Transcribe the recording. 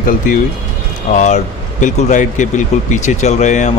निकलती हुई और बिल्कुल राइड के बिल्कुल पीछे चल रहे हैं हम।